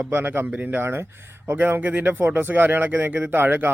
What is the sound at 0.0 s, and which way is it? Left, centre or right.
Speech, right.